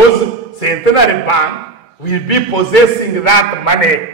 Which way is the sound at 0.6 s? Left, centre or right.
Left.